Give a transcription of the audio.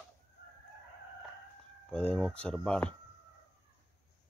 Pueden observar.